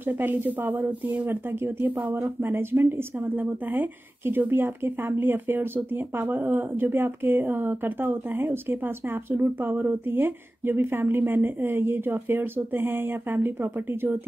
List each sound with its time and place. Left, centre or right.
0.0 s speech: right